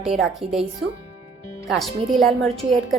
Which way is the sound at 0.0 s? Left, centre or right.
Centre.